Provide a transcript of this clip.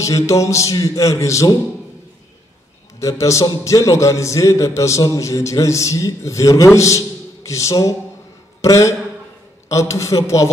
Je tombe sur un réseau des personnes bien organisées, des personnes, je dirais ici, véreuses, qui sont prêtes à tout faire pour avoir.